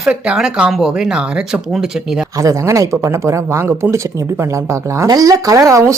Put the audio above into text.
பர்ஃபெக்டான காம்போவே நான் அரைச்ச பூண்டு சட்னி தான். அதை தாங்க நான் இப்போ பண்ண போறேன். வாங்க பூண்டு சட்னி எப்படி பண்ணலாம்னு பார்க்கலாம். நல்ல கலராகவும்.